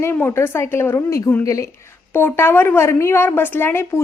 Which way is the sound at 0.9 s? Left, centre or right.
Left.